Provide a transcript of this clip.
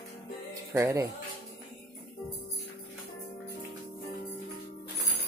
It's pretty.